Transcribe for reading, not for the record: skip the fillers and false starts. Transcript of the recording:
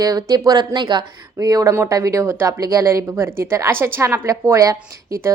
ते परत नाही का एवढा मोठा व्हिडिओ होतो, आपली गॅलरी भरती. तर अशा छान आपल्या पोळ्या इथं.